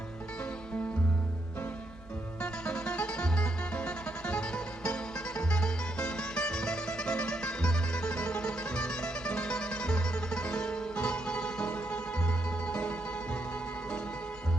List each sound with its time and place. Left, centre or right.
2.4 s music: centre